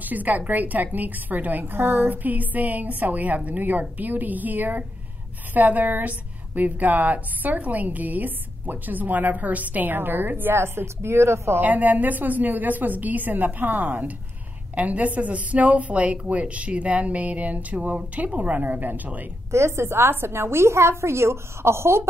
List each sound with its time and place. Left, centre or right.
0.0 s a woman's voice: right
11.6 s a woman's voice: right
19.5 s a woman's voice: right